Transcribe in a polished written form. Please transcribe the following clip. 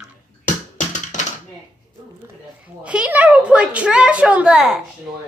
He never put trash on that.